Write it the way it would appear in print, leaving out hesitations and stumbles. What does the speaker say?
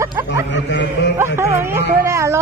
อาจารย์เบิร์ต อาจารย์ บ่มีผู้ใดเอาล